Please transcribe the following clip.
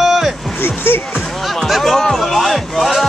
Oh my God, bro.